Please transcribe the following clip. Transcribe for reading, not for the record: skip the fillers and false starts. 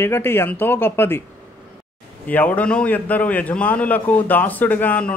చీకటి ఎంతో గొప్పది. ఎవడునూ ఇద్దరు యజమానులకు దాసుడుగా.